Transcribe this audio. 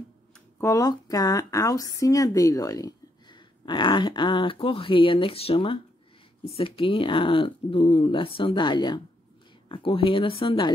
Colocar a alcinha dele, olha. A correia, né, que chama isso aqui, da sandália. A correia da sandália.